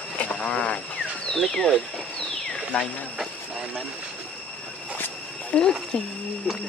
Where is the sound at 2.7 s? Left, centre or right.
Left.